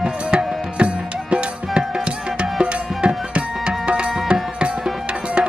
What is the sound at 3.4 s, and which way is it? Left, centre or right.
Tabla, right.